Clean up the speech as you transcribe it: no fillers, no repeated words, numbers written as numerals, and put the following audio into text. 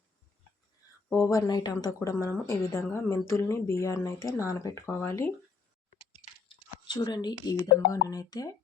Over night అంతా కూడా మనము ఈ విధంగా మెంతుల్ని బియ్యాన్ని అయితే నానబెట్టుకోవాలి. చూడండి, ఈ విధంగా నేనైతే.